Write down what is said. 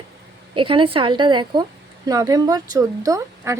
এখানে সালটা দেখো, নভেম্বর 14,